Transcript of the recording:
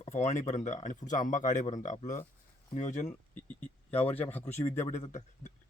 फवारणीपर्यंत आणि पुढचा आंबा काढेपर्यंत आपलं नियोजन यावरच्या कृषी विद्यापीठात.